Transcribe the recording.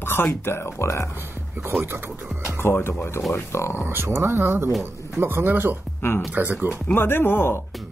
書いたよ、これ。書いたってことだよね。書いた書いた書いた。しょうがないな。でも、まあ考えましょう。うん。対策を。まあでも、